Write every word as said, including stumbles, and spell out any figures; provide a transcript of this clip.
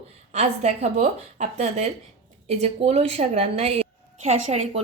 আজ দেখাবো আপনাদের এই যে কলই শাক রান্না, এই খেসারি।